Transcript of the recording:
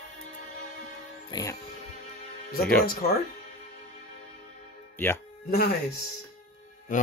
Bam. Is that the last card? Yeah. Nice.